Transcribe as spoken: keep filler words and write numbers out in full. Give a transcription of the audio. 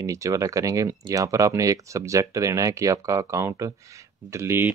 नीचे वाला करेंगे। यहाँ पर आपने एक सब्जेक्ट देना है कि आपका अकाउंट डिलीट।